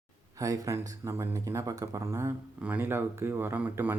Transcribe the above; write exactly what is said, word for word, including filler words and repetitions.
Hi friends, நம்ம இன்றைக்கி என்ன பார்க்க போகிறோம்னா, மணிலாவுக்கு உரமிட்டு மண்.